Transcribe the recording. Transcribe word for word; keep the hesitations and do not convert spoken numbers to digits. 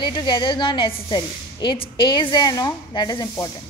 Together is not necessary. It's A is there, no? That is important.